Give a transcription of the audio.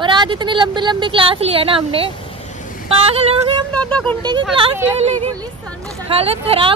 और आज इतनी लंबी लंबी क्लास लिया ना हमने, पागल हो गए हम, 2-2 घंटे की क्लास ले लेंगे, हालत खराब।